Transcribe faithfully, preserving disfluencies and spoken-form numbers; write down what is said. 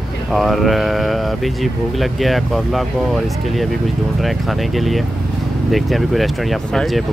और अभी जी भूख लग गया है कोरला को और इसके लिए अभी कुछ ढूंढ रहे हैं खाने के लिए। देखते हैं अभी कोई रेस्टोरेंट यहाँ पर मिल जाए।